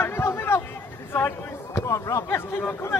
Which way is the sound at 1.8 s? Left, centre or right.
Left.